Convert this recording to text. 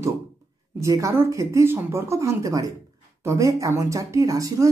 যে কারোর ক্ষেত্রেই সম্পর্ক ভাঙতে পারে। তবে এমন চারটি রাশি রয়েছে।